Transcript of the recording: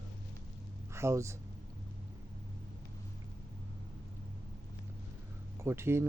House. কঠিন।